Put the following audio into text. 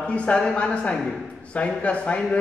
बाकी सारे माइनस आएंगे, साइन का साइन।